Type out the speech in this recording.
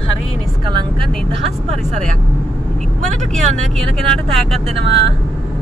හරි නිස්කලංක නිදහස් පරිසරයක්. ඉක්මනට කියන්න කියන කෙනාට තෑග්ගක් දෙනවා.